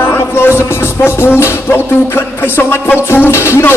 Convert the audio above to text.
My flows and the smoke booze, blow through, cutting pace on like Pro Tools. You know.